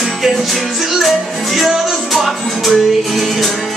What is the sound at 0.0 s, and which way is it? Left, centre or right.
Music, centre.